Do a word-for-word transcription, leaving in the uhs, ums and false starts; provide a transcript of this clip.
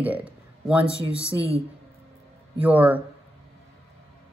Once you see your